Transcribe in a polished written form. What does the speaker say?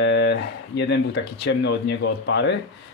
Jeden był taki ciemny od niego, od pary.